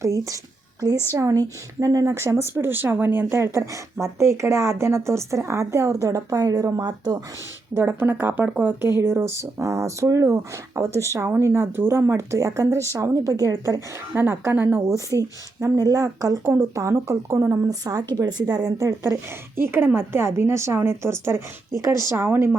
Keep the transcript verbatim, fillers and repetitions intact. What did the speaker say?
Please please Shravani, ನನ್ನನ್ನು ಕ್ಷಮಿಸ್ಬಿಡು ಶ್ರಾವಣಿ ಅಂತ ಹೇಳ್ತಾರೆ. ಮತ್ತೆ ಈ ಕಡೆ ಆದ್ಯನ ತೋರಿಸ್ತಾರೆ. ಆದ್ಯ ಅವ್ರ ದೊಡ್ಡಪ್ಪ ಹೇಳಿರೋ ಮಾತು, ದೊಡ್ಡಪ್ಪನ ಕಾಪಾಡ್ಕೊಳ್ಳೋಕ್ಕೆ ಹೇಳಿರೋ ಸುಳ್ಳು ಅವತ್ತು ಶ್ರಾವಣಿನ ದೂರ ಮಾಡ್ತು. ಯಾಕಂದರೆ ಶ್ರಾವಣಿ ಬಗ್ಗೆ ಹೇಳ್ತಾರೆ, ನನ್ನ ಅಕ್ಕ ನನ್ನ ಓದಿಸಿ ನಮ್ಮನ್ನೆಲ್ಲ ಕಲ್ತ್ಕೊಂಡು ತಾನು ಕಲ್ತ್ಕೊಂಡು ನಮ್ಮನ್ನು ಸಾಕಿ ಬೆಳೆಸಿದ್ದಾರೆ ಅಂತ ಹೇಳ್ತಾರೆ. ಈ ಕಡೆ ಮತ್ತೆ ಅಭಿನ ಶ್ರಾವಣಿ ತೋರಿಸ್ತಾರೆ. ಈ ಕಡೆ ಶ್ರಾವಣಿ.